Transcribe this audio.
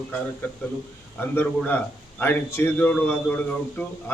కార్యకర్తలు అందరూ కూడా ఆయనకు చేదోడు వాదోడుగా ఉంటూ.